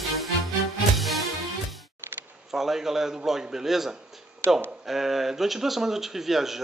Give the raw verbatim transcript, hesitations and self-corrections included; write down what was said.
Fala aí, galera do blog, beleza? Então, é, durante duas semanas eu estive viajando.